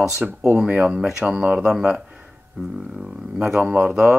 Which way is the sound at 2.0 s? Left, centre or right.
Centre.